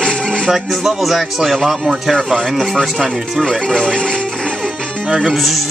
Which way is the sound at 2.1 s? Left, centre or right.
Centre.